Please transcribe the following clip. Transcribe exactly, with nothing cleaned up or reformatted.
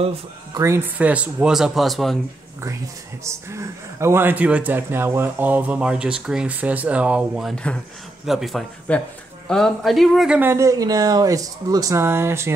Green Fist was a plus one Green Fist. I want to do a deck now where all of them are just Green Fist and all one. That'd be funny. But yeah, um, I do recommend it. You know, it looks nice. You